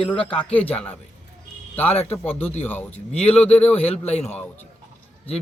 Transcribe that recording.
বিএলওরা কাকে জানাবে তার একটা পদ্ধতি হওয়া উচিত। বিএলওদেরও হেল্পলাইন হওয়া উচিত। যে।